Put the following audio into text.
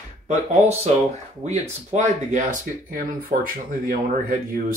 But also, we had supplied the gasket, and unfortunately the owner had used